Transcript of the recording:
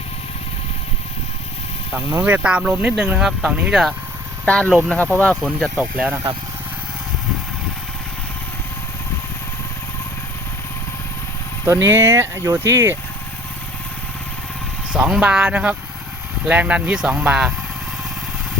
ฝั่งนู้นก็จะตามลมนิดนึงนะครับ ฝั่งนี้จะ ต้านลมนะครับ เพราะว่าฝนจะตกแล้วนะครับ ตัวนี้อยู่ที่ 2 บาร์นะครับ แรงดันที่ 2 บาร์